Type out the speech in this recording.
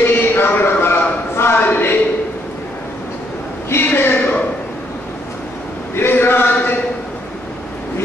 އަޅުގަނޑަށް ވަރަށް އުފާވެރި ރެއެއް. ކީއްވެގެންތޯ؟ ދިވެހިރާއްޖެ